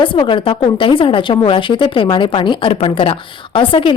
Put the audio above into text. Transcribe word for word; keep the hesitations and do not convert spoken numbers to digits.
वगळता कोणत्याही झाडाच्या मुळाशी ते प्रेमाने पाणी अर्पण करा. असं केलं.